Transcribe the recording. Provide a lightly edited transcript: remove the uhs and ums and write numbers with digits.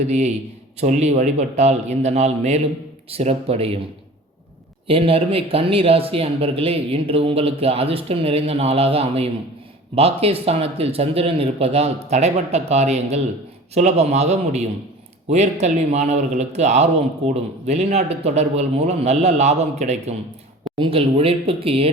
சொல்லி வழிபட்டால் இந்த நாள் மேலும் சிறப்படையும். என் அருமை கன்னி ராசி அன்பர்களே, இன்று உங்களுக்கு அதிர்ஷ்டம் நிறைந்த நாளாக அமையும். பாக்கியஸ்தானத்தில் சந்திரன் இருப்பதால் தடைப்பட்ட காரியங்கள் சுலபமாக முடியும். உயர்கல்வி மாணவர்களுக்கு ஆர்வம் கூடும். வெளிநாட்டு தொடர்புகள் மூலம் நல்ல லாபம் கிடைக்கும். உங்கள் உழைப்புக்கு.